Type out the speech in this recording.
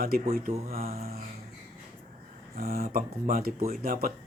Po ito, pangkumbate po. Dapat.